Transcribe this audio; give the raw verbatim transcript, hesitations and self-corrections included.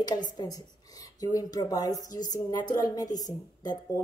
Expenses. You improvise using natural medicine that.